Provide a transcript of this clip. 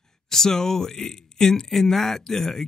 So in that